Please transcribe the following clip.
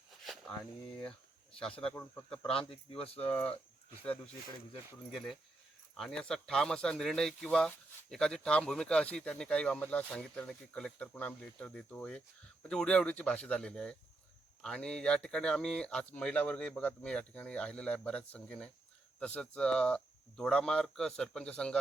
आणि शासनाकडून फक्त प्रांत एक दिवस दुसऱ्या दिवशी इकडे व्हिजिट करून गेले आणि असा ठाम असा निर्णय किंवा एखादी ठाम भूमिका अशी त्यांनी काही आम्हाला सांगितलं नाही की कलेक्टरकडून आम्ही लेटर देतो, हे म्हणजे उडीउडीची भाषा झालेली आहे. आणि या ठिकाणी आम्ही आज महिला वर्गही बघा तुम्ही या ठिकाणी आलेला आहे बऱ्याच संख्येने. तसंच दोडामार्ग सरपंच संघ.